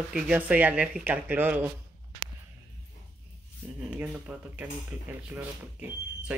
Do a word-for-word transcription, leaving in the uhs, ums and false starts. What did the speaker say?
Porque yo soy alérgica al cloro. Yo no puedo tocar el cloro porque soy